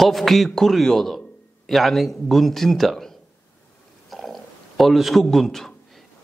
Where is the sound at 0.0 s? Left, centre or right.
Centre.